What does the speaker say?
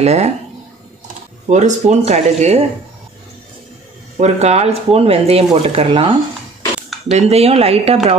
ஒரு ஸ்பூன் கடுகு, ஒரு 1/4 ஸ்பூன் வெந்தயம் போட்டுக்கிறலாம். வெந்தயம் லைட்டாக.